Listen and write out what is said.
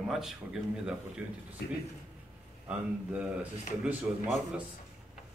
Much for giving me the opportunity to speak. And Sister Lucy was marvelous.